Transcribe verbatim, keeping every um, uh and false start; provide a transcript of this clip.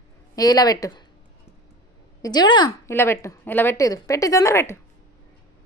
ఇలా పెట్టు, ఇది చూడు, ఇలా పెట్టు, ఇలా పెట్టు, ఇది పెట్టు, తొందర పెట్టు.